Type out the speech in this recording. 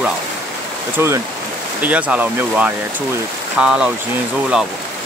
တာပေါ့။တချို့ဆိုတရက်စာလောက်မြုပ်သွားတယ်၊တချို့ခါးလောက်ရင်စိုးလောက်ပေါ့။